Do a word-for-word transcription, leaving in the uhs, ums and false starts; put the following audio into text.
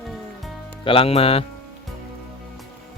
กำลังมา